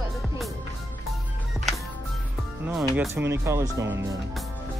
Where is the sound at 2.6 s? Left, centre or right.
Centre.